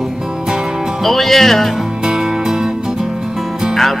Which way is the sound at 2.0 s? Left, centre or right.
Centre.